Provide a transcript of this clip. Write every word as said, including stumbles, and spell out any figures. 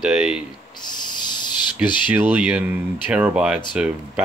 A gazillion terabytes of.